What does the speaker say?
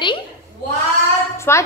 What? Try.